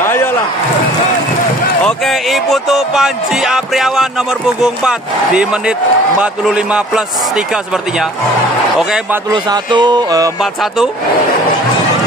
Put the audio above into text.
Ayolah. Oke, Iputu Panji Apriawan nomor punggung 4 di menit 45 plus 3 sepertinya. Oke, 41, 41.